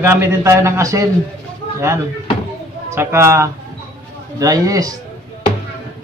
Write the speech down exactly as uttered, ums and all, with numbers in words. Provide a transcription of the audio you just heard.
Gamit din tayo ng asin. Yan. Saka dry yeast.